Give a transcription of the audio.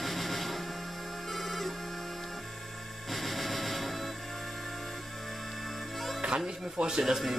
Kann ich mir vorstellen, dass man